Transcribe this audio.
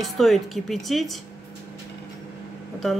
Не стоит кипятить. Вот она.